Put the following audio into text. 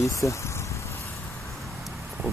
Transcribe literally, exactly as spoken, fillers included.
Ficou.